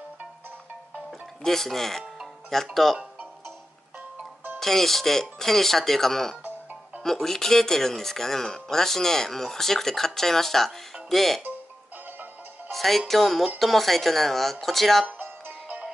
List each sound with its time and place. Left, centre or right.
1.4 s speech: centre
4.6 s speech: centre
12.7 s speech: centre
15.1 s music: right